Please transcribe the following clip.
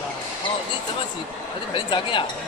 哦，你怎么是？啊，你派恁查囝？